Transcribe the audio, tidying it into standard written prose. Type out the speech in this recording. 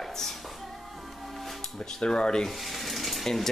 Which they're already in.